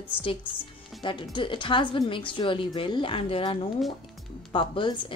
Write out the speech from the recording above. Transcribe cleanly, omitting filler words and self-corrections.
It sticks, that it has been mixed really well and there are no bubbles.